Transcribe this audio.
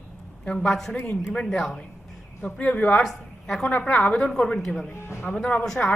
এবং বাৎসরিক ইনক্রিমেন্ট দেওয়া হবে। তো প্রিয় ভিউয়ার্স, এখন আপনারা আবেদন করবেন কীভাবে? আবেদন অবশ্যই।